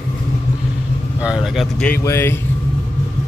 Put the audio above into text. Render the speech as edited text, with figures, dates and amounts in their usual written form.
All right, I got the gateway.